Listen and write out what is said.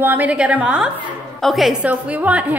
Want me to get him off? Okay, so if we want him